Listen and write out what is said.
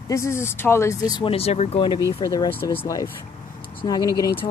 This is as tall as this one is ever going to be for the rest of his life. It's not going to get any taller.